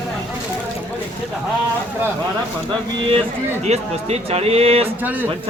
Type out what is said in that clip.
100, 110, 12, 15, 20, 30, 35, 40.